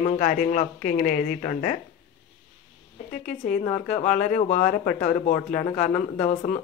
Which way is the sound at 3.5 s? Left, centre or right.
Left.